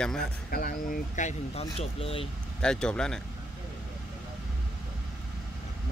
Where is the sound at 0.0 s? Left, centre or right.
Centre.